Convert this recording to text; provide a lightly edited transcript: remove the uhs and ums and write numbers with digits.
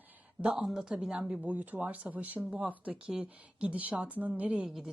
Da anlatabilen bir boyutu var. Savaşın bu haftaki gidişatının nereye gideceği.